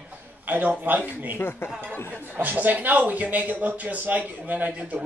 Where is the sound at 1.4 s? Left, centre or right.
Left.